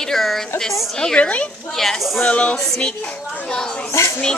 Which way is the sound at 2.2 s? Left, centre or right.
Left.